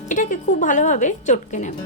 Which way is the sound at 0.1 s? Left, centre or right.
Left.